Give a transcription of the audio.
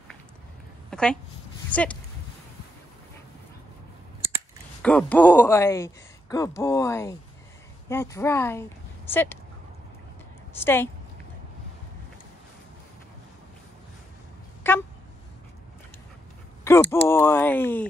Maclay, sit. Good boy. Good boy. That's right. Sit. Stay. Come. Good boy.